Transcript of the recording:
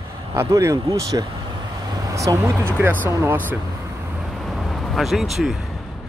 A dor e a angústia são muito de criação nossa. A gente